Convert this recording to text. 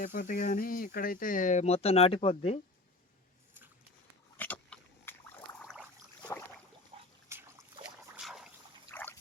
అయిపోద్ది కానీ ఇక్కడైతే మొత్తం నాటిపోద్ది.